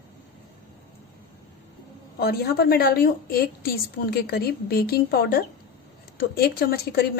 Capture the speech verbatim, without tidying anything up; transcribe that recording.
और यहाँ पर मैं डाल रही हूँ एक टीस्पून के करीब बेकिंग पाउडर। तो एक चम्मच के करीब।